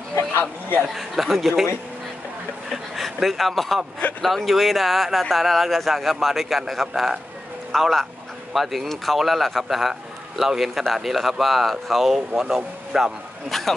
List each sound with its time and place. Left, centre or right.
0.4 s speech: left
0.8 s speech: centre
2.7 s speech: centre
13.5 s speech: centre